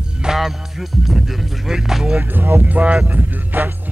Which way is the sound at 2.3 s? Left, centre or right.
Right.